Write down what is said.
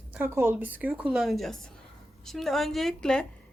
Kakaolu bisküvi kullanacağız. Şimdi öncelikle